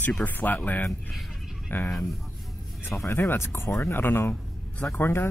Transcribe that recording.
Super flat land, and I think that's corn. I don't know. Is that corn, guys?